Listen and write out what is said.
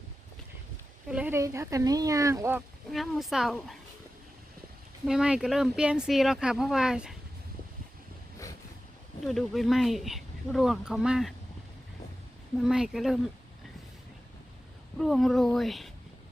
ก็เลยได้พากันได้ย่างออกยามมื้อเช้า ใบไม้ก็เริ่มเปลี่ยนสีแล้วค่ะ เพราะว่าฤดูใบไม้ร่วงเข้ามา ใบไม้ก็เริ่มร่วงโรย